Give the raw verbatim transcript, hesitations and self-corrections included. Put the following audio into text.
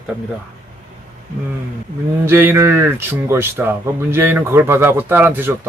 답니다. 음, 문재인을 준 것이다. 그 문재인은 그걸 받아갖고 딸한테 줬다.